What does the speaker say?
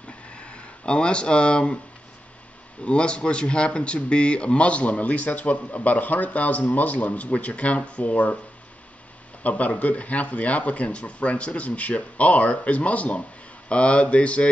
Unless, of course, you happen to be a Muslim. At least that's what about 100,000 Muslims, which account for about a good half of the applicants for French citizenship, is Muslim. They say.